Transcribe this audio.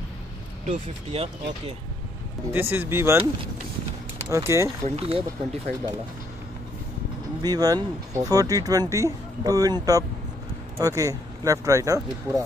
250, हाँ, okay. This is B1. Okay. 20 है, but 25 डाला। B1 40 20 2 in top. Okay, left right, हाँ। ये पूरा।